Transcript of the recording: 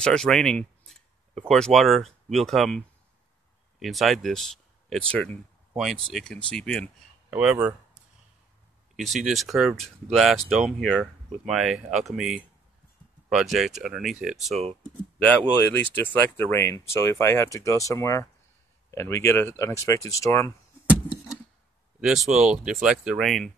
Starts raining, of course water will come inside this. At certain points it can seep in. However, you see this curved glass dome here with my Alkeme project underneath it. So that will at least deflect the rain. So if I have to go somewhere and we get an unexpected storm, this will deflect the rain.